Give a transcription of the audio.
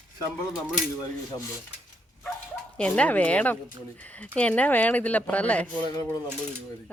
ശമ്പളം നമ്മൾ തീരുമാനിക്കും. ശമ്പളം എന്നാ വേണം, എന്നാ വേണം ഇതിലപ്പുറം അല്ലേ? പോലെ എങ്ങനെ പോകണം നമ്മൾ തീരുമാനിക്കും.